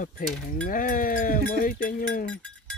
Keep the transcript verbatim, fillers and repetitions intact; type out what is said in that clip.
Thể hành mới cho nhung.